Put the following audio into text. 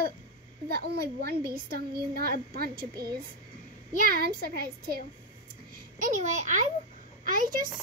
That only one bee stung you, not a bunch of bees. Yeah, I'm surprised too. Anyway, I just